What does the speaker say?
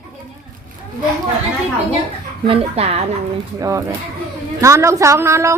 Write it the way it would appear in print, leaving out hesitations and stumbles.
มันตาหนังนี่ออกเลย นอนลงสองนอนลง